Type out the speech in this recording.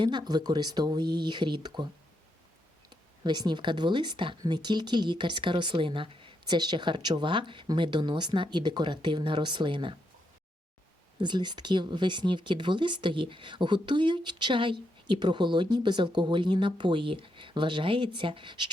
Використовує їх рідко. Веснівка дволиста не тільки лікарська рослина, це ще харчова, медоносна і декоративна рослина. З листків веснівки дволистої готують чай і прохолодні безалкогольні напої. Вважається, що